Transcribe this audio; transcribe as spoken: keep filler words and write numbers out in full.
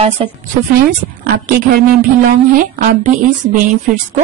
सकते। So friends, आपके घर में भी लौंग है, आप भी इस बेनिफिट्स को।